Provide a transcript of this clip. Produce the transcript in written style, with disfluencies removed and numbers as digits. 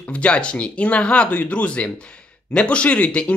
Вдячні. І нагадую, друзі, не поширюйте.